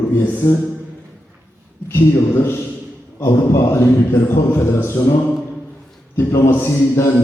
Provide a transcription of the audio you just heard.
Üyesi, 2 yıldır Avrupa Alevi Birlikleri Konfederasyonu diplomasiden.